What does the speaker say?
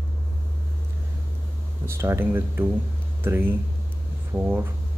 Starting with 2, 3, 4,